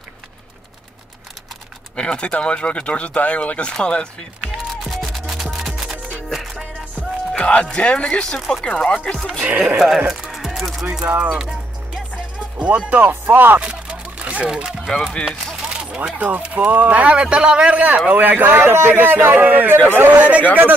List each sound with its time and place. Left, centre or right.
2.0 s speech: centre
4.8 s music: centre
7.3 s speech: centre
8.4 s speech: centre
8.6 s speech: centre
9.5 s speech: right
9.8 s music: centre
11.1 s music: centre
13.6 s a sound: centre
14.5 s speech: centre